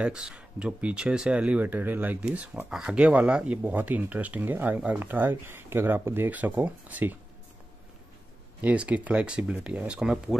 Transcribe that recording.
जो पीछे से एलिवेटेड है लाइक this, और आगे वाला ये बहुत ही इंटरेस्टिंग है। I try कि अगर आप देख सको, सी ये इसकी फ्लेक्सिबिलिटी है। इसको मैं पूरा।